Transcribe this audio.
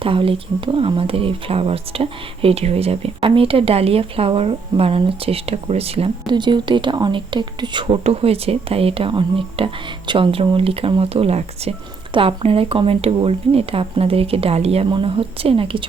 তাহলে কিন্তু আমাদের এই ফ্লাওয়ার্সটা রেডি হয়ে যাবে। আমি এটা ডালিয়া ফ্লাওয়ার বানানোর চেষ্টা করেছিলাম, কিন্তু যেহেতু এটা অনেকটা একটু ছোট হয়েছে তাই এটা অনেকটা চন্দ্রমল্লিকার মতো লাগছে। তো আপনারাই কমেন্টে বলবেন এটা আপনাদেরকে ডালিয়া মনে হচ্ছে নাকি।